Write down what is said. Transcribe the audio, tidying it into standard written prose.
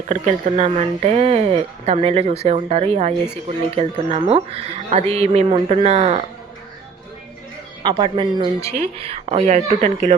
ఎక్కడికి వెళ్తున్నామంటే తమ్నేల్లో చూసే ఉంటారు, ఈ ఐఏసీ గుడికి వెళ్తున్నాము. అది మేము ఉంటున్న అపార్ట్మెంట్ నుంచి 8 to 10.